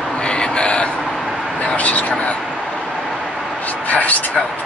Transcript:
And now she's passed out.